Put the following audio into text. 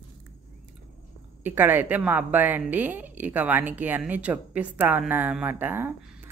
ఇక్కడైతే మా అబ్బాయి అండి, ఇక వానికి అన్నీ చెప్పిస్తా ఉన్నాను అనమాట.